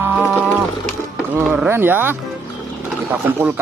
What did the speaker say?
Keren ya. Kita kumpulkan.